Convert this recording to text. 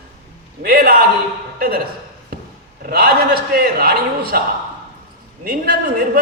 ಮೇಲಾಗಿ ಪಟ್ಟದರಸು, ರಾಜನಷ್ಟೇ ರಾಣಿಯೂ ಸಹ ನಿನ್ನನ್ನು.